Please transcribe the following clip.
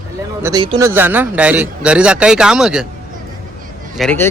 नाही तर इथूनच जा ना डायरेक्ट घरी जा. काही काम आहे का घरी? काही.